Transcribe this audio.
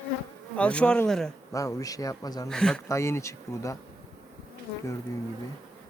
Al şu arıları. Lan o bir şey yapmaz anla. Bak daha yeni çıktı bu da. Gördüğün gibi.